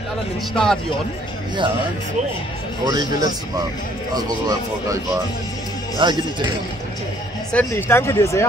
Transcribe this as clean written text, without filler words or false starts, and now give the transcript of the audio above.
Anderen im Stadion. Ja, aber nicht wie letztes Mal, als wir so erfolgreich waren. Ja, gebe ich dir recht. Sandy, ich danke dir sehr.